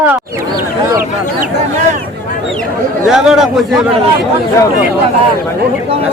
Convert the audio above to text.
বেটা কইছে বেটা।